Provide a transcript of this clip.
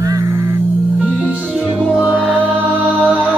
你是我。